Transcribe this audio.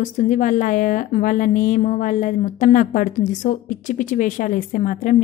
వస్తుంది, వాళ్ళ నేమ్ వాళ్ళది మొత్తం నాకు పడుతుంది. సో పిచ్చి పిచ్చి వేషాలు వేస్తే మాత్రం.